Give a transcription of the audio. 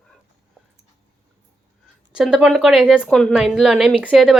చింతపండు కూడా వేసేసుకుంటున్నా ఇందులోనే. మిక్సీ అయితే.